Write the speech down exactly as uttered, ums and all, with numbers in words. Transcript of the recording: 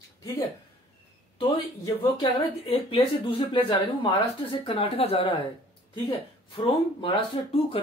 ठीक है। तो ये वो क्या कर रहा है, एक प्लेस से दूसरे प्लेस जा रहा है, वो महाराष्ट्र से कर्नाटका जा रहा है, ठीक है, फ्रॉम महाराष्ट्र टू।